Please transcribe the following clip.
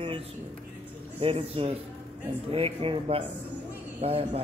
Delicious, and take care. Bye. Bye. Bye.